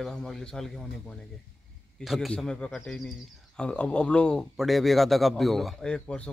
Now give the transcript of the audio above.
हम अगले साल गेहूँ नहीं बोनेंगे, किसी के समय पर कटे ही नहीं जी। अब लोग पड़े अभी एक आधा का भी होगा। एक परसों।